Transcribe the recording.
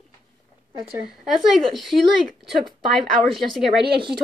That's her. That's like, she like took 5 hours just to get ready, and she told